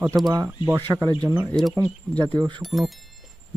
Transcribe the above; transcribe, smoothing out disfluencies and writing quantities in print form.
অথবা বর্ষাকালের জন্য এরকম জাতীয় শুকনো।